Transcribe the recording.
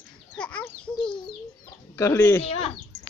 Koj hli.